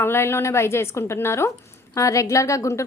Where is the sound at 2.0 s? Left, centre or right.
Left.